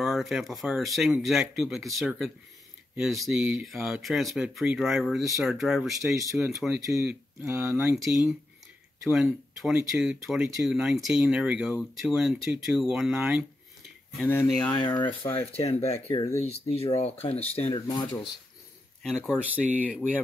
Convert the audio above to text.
RF amplifier, same exact duplicate circuit is the transmit pre-driver. This is our driver stage 2N2219, 2N22 22 19. There we go, 2N2219. And then the IRF510 back here. These are all kind of standard modules. And of course, we have